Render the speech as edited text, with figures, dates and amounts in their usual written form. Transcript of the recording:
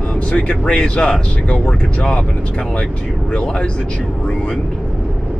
So he could raise us and go work a job. And it's kind of like, do you realize that you ruined